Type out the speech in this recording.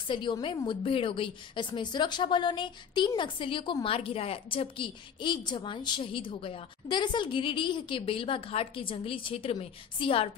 नक्सलियों में मुठभेड़ हो गई। इसमें सुरक्षा बलों ने 3 नक्सलियों को मार गिराया, जबकि एक जवान शहीद हो गया। दरअसल गिरिडीह के बेलवा घाट के जंगली क्षेत्र में सीआरपीएफ।